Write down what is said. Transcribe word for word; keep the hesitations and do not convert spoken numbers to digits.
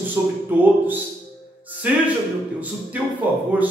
Sobre todos. Seja, meu Deus, o teu favor.